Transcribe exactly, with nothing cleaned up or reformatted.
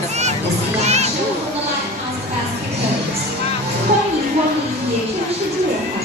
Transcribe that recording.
The Sea Lion Show from the Lighthouse Basket Coast. 欢迎光临野生世界。